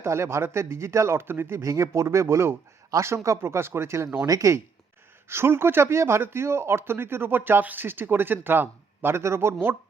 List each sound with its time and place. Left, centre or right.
0.0 s speech: right
5.3 s speech: right